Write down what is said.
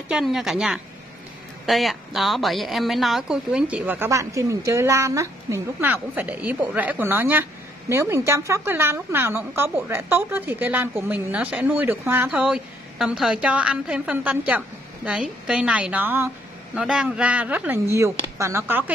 Chân nha cả nhà. Đây ạ, đó, bởi vậy em mới nói cô chú anh chị và các bạn, khi mình chơi lan á, mình lúc nào cũng phải để ý bộ rễ của nó nha. Nếu mình chăm sóc cây lan lúc nào nó cũng có bộ rễ tốt đó, thì cây lan của mình nó sẽ nuôi được hoa thôi. Đồng thời cho ăn thêm phân tan chậm. Đấy, cây này nó đang ra rất là nhiều và nó có cái.